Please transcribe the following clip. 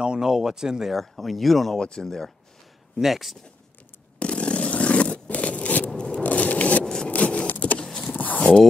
Don't know what's in there. I mean, you don't know what's in there. Next. Oh.